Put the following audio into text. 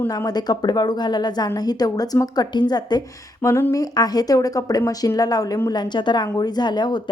उन्हामध्ये कपडे वाळू घालायला जाणंही तेवढंच मग कठीण जाते, म्हणून मी आहे तेवढे कपडे मशीनला लावले. मुलांच्या तर रांगोळी झाल्या होत्या.